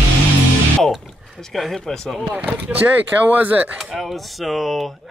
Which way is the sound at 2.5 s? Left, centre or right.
Right.